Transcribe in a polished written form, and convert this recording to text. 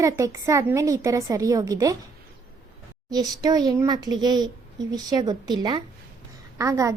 ತೆಗ್ಸಾದ್ಮೇಲೆ ಈ ಥರ ಸರಿ ಹೋಗಿದೆ. ಎಷ್ಟೋ ಹೆಣ್ಮಕ್ಳಿಗೆ ಈ ವಿಷಯ ಗೊತ್ತಿಲ್ಲ, ಹಾಗಾಗಿ.